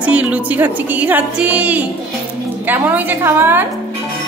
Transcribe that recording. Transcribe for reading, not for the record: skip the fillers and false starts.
লুচি খাচ্ছি, কি কি খাচ্ছি, কেমন হয়েছে খাবার?